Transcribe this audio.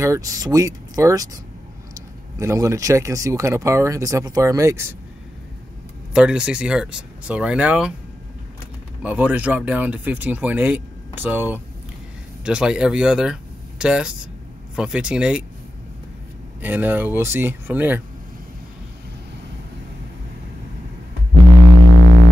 Hertz sweep first. Then I'm going to check and see what kind of power this amplifier makes. 30 to 60 hertz. So right now, my voltage dropped down to 15.8. So just like every other test, from 15.8, and we'll see from there.